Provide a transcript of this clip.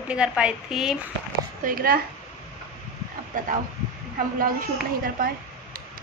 नहीं कर पाई थी। तो इकरा अब बताओ, हम ब्लॉग शूट नहीं कर पाए।